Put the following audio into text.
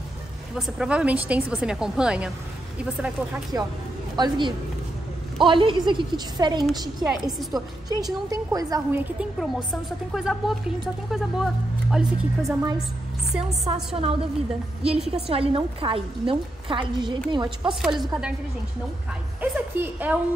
Que você provavelmente tem se você me acompanha. E você vai colocar aqui, ó. Olha isso aqui. Olha isso aqui, que diferente que é esse estojo. Gente, não tem coisa ruim. Aqui tem promoção, só tem coisa boa, porque a gente só tem coisa boa. Olha isso aqui, coisa mais sensacional da vida. E ele fica assim, ó, ele não cai. Não cai de jeito nenhum. É tipo as folhas do caderno inteligente, não cai. Esse aqui é um